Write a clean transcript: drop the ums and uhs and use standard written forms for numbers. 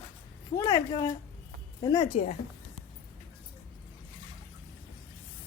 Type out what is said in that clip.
பூனை இருக்க என்னாச்சு?